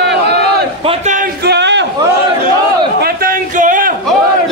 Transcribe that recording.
पतंग को, पतंग को।